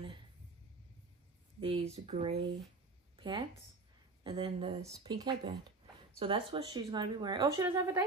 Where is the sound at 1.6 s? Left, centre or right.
Right.